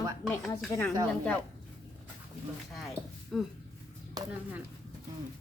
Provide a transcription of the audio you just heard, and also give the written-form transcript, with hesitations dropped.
แม่เอาสิไปนั่งเฮือนเจ้า บ่ใช่ ไปนั่งหัน อืม